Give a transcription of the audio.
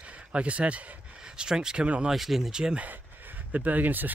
Like I said, strength's coming on nicely in the gym. The Bergans